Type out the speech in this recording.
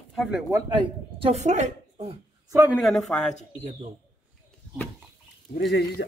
Hafilɛ walayi cɛ, fura ye, fura bɛ ne ka ne fa ya cɛ. I kɛ pewu. Brise jija.